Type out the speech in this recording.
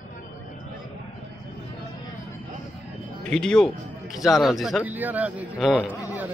Video खिंचा रहल छी सर। क्लियर है। हाँ।